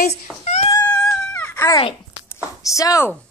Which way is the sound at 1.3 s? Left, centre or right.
Left.